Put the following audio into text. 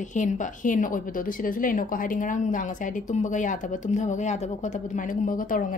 ꯍꯦꯟꯅ ꯑꯣꯏꯕꯗꯣ꯫ ꯑꯗꯣ ꯁꯤꯗꯁꯨ ꯂꯩꯅꯀꯣ, ꯍꯥꯏꯗꯤ ꯉꯔꯥꯡ ꯅꯨꯡꯗꯥꯡꯒꯁꯦ ꯍꯥꯏꯗꯤ ꯇꯨꯝꯕꯒ ꯌꯥꯗꯕ, ꯇꯨꯝꯊꯕꯒ ꯌꯥꯗꯕ ꯈꯣꯠꯇꯕ ꯑꯗꯨꯃꯥꯏꯅꯒꯨꯝꯕꯒ ꯇꯧꯔꯝꯒꯅꯤ꯫